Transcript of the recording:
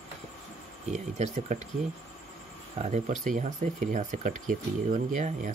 ये इधर से कट किए आधे पर से, यहाँ से, फिर यहाँ से कट किए तो ये बन गया, यहाँ।